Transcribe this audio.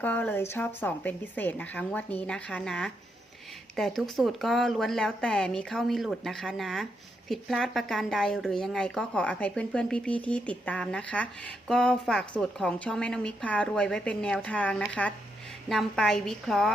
ก็เลยชอบ 2 เป็นพิเศษนะคะ งวดนี้นะคะนะ แต่ทุกสูตรก็ล้วนแล้วแต่มีเข้ามีหลุดนะคะนะ ผิดพลาดประการใดหรือยังไงก็ขออภัยเพื่อนๆพี่ๆที่ติดตามนะคะ ก็ฝากสูตรของช่องแม่น้องมิกพารวยไว้เป็นแนวทางนะคะ นำไปวิเคราะห์